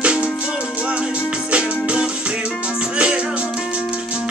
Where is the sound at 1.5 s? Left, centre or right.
Right.